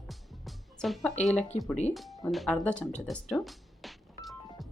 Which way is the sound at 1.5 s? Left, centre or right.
Left.